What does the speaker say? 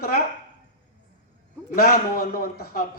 ನಾನು ಅನ್ನುವಂತಹ.